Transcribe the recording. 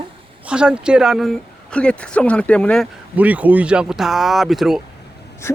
화산재라는 흙의 특성상 때문에 물이 고이지 않고 다 밑으로.